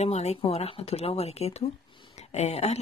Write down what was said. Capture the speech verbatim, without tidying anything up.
السلام عليكم ورحمة الله وبركاته. أهلا.